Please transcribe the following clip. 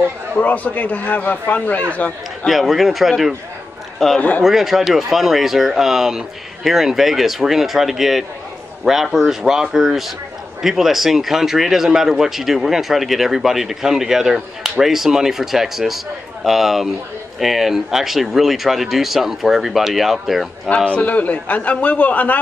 We're also going to have a fundraiser. Yeah, we're going to try to do. We're going to try to do a fundraiser here in Vegas. We're going to try to get rappers, rockers, people that sing country. It doesn't matter what you do. We're going to try to get everybody to come together, raise some money for Texas, and actually really try to do something for everybody out there. Absolutely. And we will. And I